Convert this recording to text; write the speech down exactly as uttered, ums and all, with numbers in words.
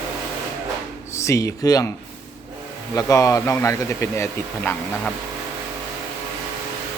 สี่เครื่อง แล้วก็นอกนั้นก็จะเป็นแอร์ติดผนังนะครับ